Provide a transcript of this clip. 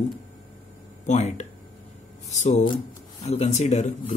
Point. So I'll consider.